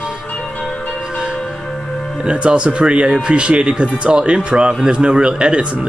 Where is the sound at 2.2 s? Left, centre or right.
Right.